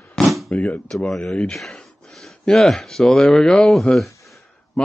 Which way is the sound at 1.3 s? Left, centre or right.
Centre.